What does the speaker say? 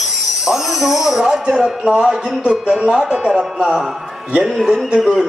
ಅಂದು ರಾಜ್ಯರತ್ನ, ಇಂದು ಕರ್ನಾಟಕ ರತ್ನ, ಎಂದೆಂದಿಗೂ.